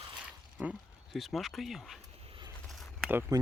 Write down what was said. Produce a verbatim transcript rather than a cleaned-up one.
О, тут смажка є вже. Так, мені.